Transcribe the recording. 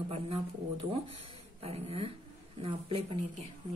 பண்ணால் போதும். பாருங்கள், நான் அப்ளை பண்ணியிருக்கேன்.